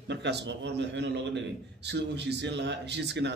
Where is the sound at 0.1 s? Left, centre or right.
Right.